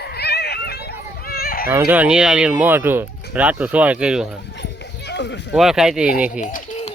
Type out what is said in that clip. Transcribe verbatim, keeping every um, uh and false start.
આમ જો નિરાલી મોઢું રાતું સોળ કર્યું છે, ઓળખાતી નથી.